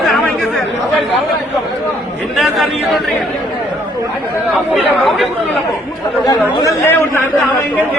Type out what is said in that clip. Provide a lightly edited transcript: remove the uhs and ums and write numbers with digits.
அவன் எங்க சார்? என்ன சார் நீங்க சொல்றீங்க? முதல்ல ஒரு அவன் எங்க?